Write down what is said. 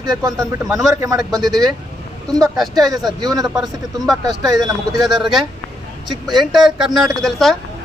ಬೇಕು ಅಂತ ಅಂದ್ಬಿಟ್ಟು ಮನವರಿಕೆ ಮಾಡಕ್ಕೆ ಬಂದಿದ್ದೀವಿ. ತುಂಬ ಕಷ್ಟ ಇದೆ ಸರ್, ಜೀವನದ ಪರಿಸ್ಥಿತಿ ತುಂಬ ಕಷ್ಟ ಇದೆ ನಮ್ಮ ಗುತ್ತಿಗೆದಾರರಿಗೆ. ಎಂಟೈರ್ ಕರ್ನಾಟಕದಲ್ಲಿ ಸಹ.